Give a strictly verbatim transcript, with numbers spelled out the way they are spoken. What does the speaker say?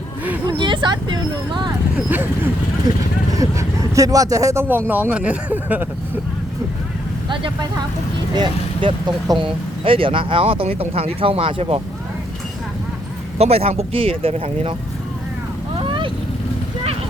เมื่อกี้ช็อต feel หนูมาก คิดว่าจะให้ต้องมองน้องก่อนเนี่ย เราจะไปทางปุกกี้ใช่ไหม เนี่ยเนี่ยตรงตรงเอ้ยเดี๋ยวนะอ๋อตรงนี้ตรงทางที่เข้ามาใช่ป่ะต้องไปทางปุกกี้เดินไปทางนี้เนาะ โอ้ย